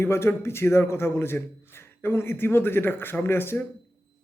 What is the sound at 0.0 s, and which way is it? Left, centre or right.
A man's voice, left.